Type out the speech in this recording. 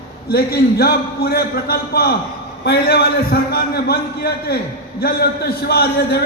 लेकिन जब पूरे प्रकल्प पहले वाले सरकार ने बंद किए थे, जलयुक्त शिवार ये।